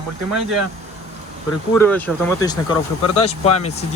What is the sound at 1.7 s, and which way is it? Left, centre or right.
Speech, centre.